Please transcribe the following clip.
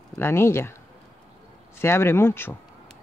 La anilla se abre mucho.